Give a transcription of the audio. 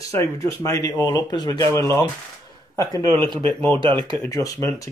Say we've just made it all up as we go along. I can do a little bit more delicate adjustment to